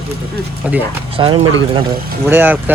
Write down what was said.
മതിയോ? സാധനം മേടിക്കട്ടെ. കണ്ടോ, ഇവിടെ ആൾക്കാർ.